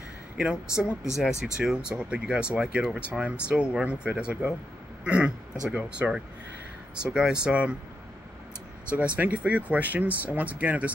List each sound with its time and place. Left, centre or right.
0.4 s speech: centre
8.9 s speech: right